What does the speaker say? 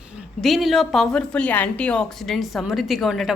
దీనిలో powerful anti oxidant సమృద్ధిగా ఉండటం.